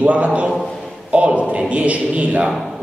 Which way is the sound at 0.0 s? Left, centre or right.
Right.